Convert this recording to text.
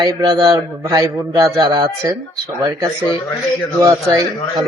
Brother, ভাই বোনরা যারা আছেন সবার কাছে দোয়া চাই, ভালো।